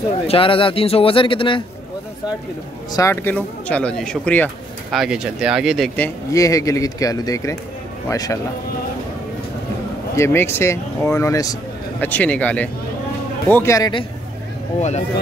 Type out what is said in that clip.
4300। वज़न कितना है? वज़न 60 किलो। 60 किलो। चलो जी शुक्रिया। आगे चलते हैं, आगे देखते हैं। ये है गिलगित के आलू, देख रहे हैं माशाल्लाह। ये मिक्स है और उन्होंने अच्छे निकाले। वो क्या रेट है वो वाला?